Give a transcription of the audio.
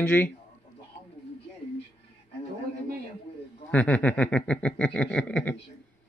Angie? Don't look at me.